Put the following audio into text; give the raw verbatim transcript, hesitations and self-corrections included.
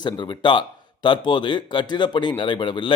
சென்று விட்டார். தற்போது கட்டிடப்பணி நடைபெறவில்லை.